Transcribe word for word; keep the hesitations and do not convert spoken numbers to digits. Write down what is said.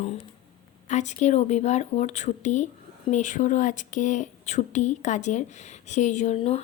আজকে রবিবার, ওর ছুটি, মেসোরও আজকে ছুটি কাজের, সেই জন্য।